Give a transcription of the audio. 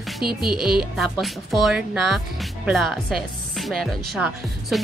50 PA, tapos 4 na pluses. Meron siya. So,